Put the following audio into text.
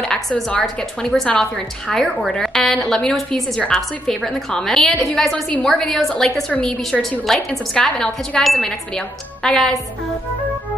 XOZAR to get 20% off your entire order. And let me know which piece is your absolute favorite in the comments. And if you guys want to see more videos like this from me, be sure to like and subscribe, and I'll catch you guys in my next video. Bye guys.